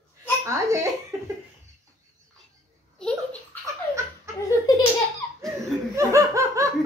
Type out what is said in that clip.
आ जाए।